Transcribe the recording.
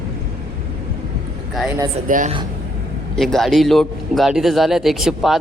काय नाही, सध्या एक गाडी लोट, गाडी तर झाल्यात 105.